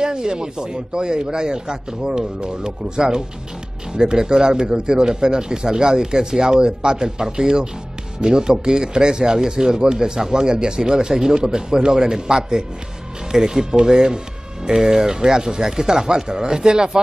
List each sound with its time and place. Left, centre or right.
0.0 s speech: right